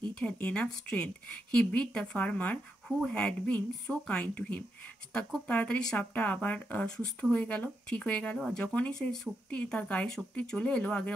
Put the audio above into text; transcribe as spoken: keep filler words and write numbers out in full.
It had enough strength, he bit the farmer who had been so kind to him. তা খুব তাড়াতাড়ি সাপটা আবার সুস্থ হয়ে গেল, ঠিক হয়ে গেল। আর যখনই সে শক্তি, তার গায়ে শক্তি চলে এলো আগের।